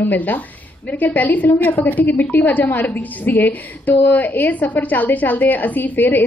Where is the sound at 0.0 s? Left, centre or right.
Left.